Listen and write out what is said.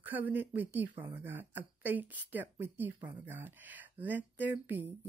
covenant with you, Father God, a faith step with you, Father God. Let there be